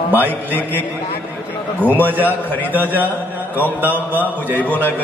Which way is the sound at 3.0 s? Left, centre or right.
Left.